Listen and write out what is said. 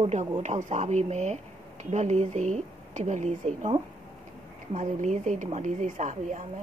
အတွက်ကိုထောက်စားပေးမယ်။ဒီဘက်လေးစိတ်ဒီဘက်လေးစိတ်နော်။ဒီမှာဆိုလေးစိတ်ဒီမှာလေးစိတ်စားပေးရမယ်။